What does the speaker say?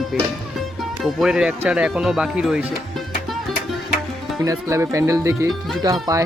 ওপরের একচার এখনও বাকি রয়েছে। উইনার্স ক্লাবের প্যান্ডেল দেখে কিছুটা পায়ে।